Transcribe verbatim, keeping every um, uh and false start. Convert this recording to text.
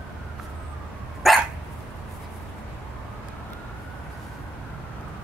(no speech)